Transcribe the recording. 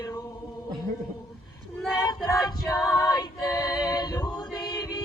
Не втрачайте, люди.